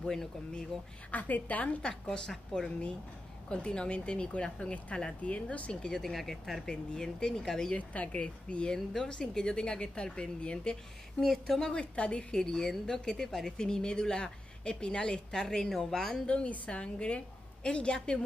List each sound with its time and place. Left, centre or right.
1.1 s a woman's voice: left
1.8 s a woman's voice: centre
5.9 s speech: centre
6.7 s a woman's voice: centre
7.7 s speech: left
8.7 s a woman's voice: centre
11.1 s speech: centre
11.7 s a woman's voice: left
16.3 s a woman's voice: left